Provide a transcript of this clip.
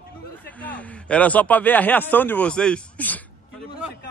Era só pra ver a reação de vocês.